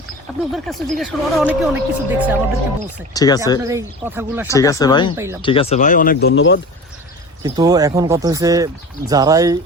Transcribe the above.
আপনি ওদের কাছে জিজ্ঞেস করুন, ওরা অনেকে অনেক কিছু দেখছে, আমাদেরকে বলছে। ঠিক আছে। যে আপনার এই কথাগুলো ঠিক আছে ভাই, ঠিক আছে ভাই, অনেক ধন্যবাদ। কিন্তু এখন কথা হচ্ছে যারাই